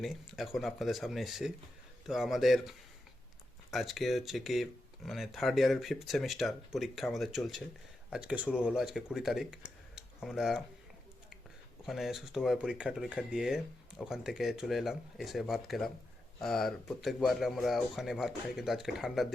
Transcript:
এখন আপনাদের সামনে এসেছি। তো আমাদের আজকে হচ্ছে কি মানে থার্ড ইয়ারের ফিফথ সেমিস্টার পরীক্ষা আমাদের চলছে। আজকে শুরু হলো, আজকে 20 তারিখ। আমরা ওখানে সুস্থভাবে পরীক্ষা টরীক্ষা দিয়ে ওখান থেকে চলে এলাম, এসে ভাত খেলাম। আর প্রত্যেকবার আমরা ওখানে ভাত খাই, কিন্তু আজকে ঠান্ডার।